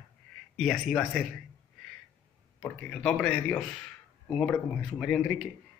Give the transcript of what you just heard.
Y así va a ser. Porque en el nombre de Dios, un hombre como Jesús María Enrique